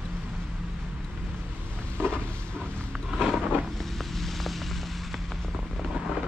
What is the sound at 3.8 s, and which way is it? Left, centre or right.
Vehicle, centre.